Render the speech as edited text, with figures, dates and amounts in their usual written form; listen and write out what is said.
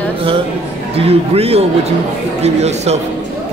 Do you agree, or would you give yourself?